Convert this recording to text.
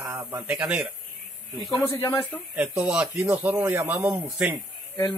Manteca negra. ¿Y cómo se llama esto? Esto aquí nosotros lo llamamos musén. El